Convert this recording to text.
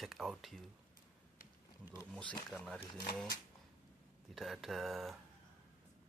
Jack audio untuk musik karena di sini tidak ada.